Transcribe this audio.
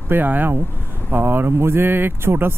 पे आया हूँ और मुझे एक छोटा